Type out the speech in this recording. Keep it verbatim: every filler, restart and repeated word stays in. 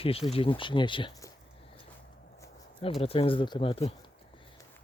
Dzisiejszy dzień przyniesie. A wracając do tematu.